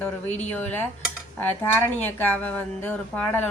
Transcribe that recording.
ஒரு வீடியோவில் தாரணி அக்காவை வந்து ஒரு பாடல்.